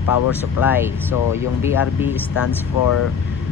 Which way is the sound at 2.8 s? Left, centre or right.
Left.